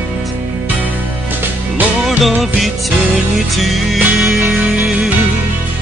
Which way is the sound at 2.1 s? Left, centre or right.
Centre.